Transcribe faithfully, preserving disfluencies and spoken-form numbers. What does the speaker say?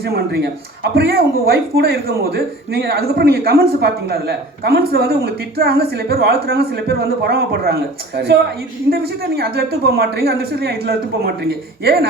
விஷயம் பண்றீங்க. அப்புறம் ஏன் உங்க ஒய்ஃப் கூட இருக்கும்போது நீங்க அதுக்கப்புறம் நீங்க கமெண்ட்ஸ் பாத்தீங்களா? அதுல கமெண்ட்ஸ்ல வந்து உங்களை திட்டுறாங்க, சில பேர் வாழ்த்துறாங்க, சில பேர் வந்து பொறாமப்படுறாங்க. ஸோ இந்த விஷயத்தை நீங்க அதுல எடுத்து போக மாட்டீங்க, அந்த விஷயத்தை ஏன் இதுல எடுத்து போக மாட்டீங்க? ஏன்னா.